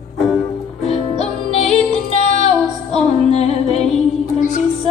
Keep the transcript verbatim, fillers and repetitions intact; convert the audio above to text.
Illuminate the nose on their vacancy.